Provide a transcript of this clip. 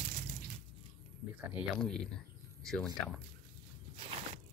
Biết thành hay giống gì nữa, xưa mình trồng.